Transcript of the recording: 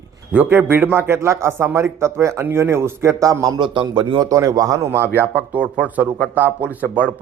જોકે ભીડમાં કેટલાક અસામરિક તત્વોએ અન્યોને ઉશ્કેરતા મામલો તંગ બન્યો હતો અને વાહનોમાં વ્યાપક તોડફોડ શરૂ કરતા પોલીસે બળ.